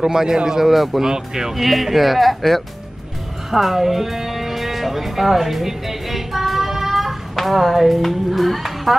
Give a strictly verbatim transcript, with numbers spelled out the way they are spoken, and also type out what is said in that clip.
Rumahnya yang di sebelah pun. Oke, oke. Ya, ya. Hai. Hai. Hai.